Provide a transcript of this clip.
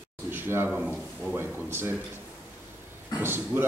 Osmišljavamo ovaj koncept, osiguramo.